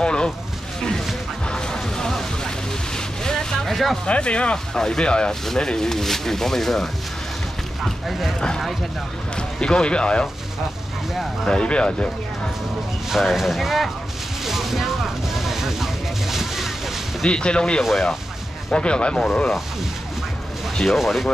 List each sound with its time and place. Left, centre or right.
0.0 s speech: left
1.5 s music: centre
3.3 s vehicle: centre
4.0 s speech: left
4.7 s speech: centre
8.1 s speech: centre
9.6 s speech: left
11.4 s speech: left
13.1 s speech: centre
14.4 s boat: centre
15.3 s a sound: centre
17.3 s speech: left
20.7 s speech: centre
21.0 s speech: centre